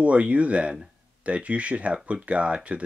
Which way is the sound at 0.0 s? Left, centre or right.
Right.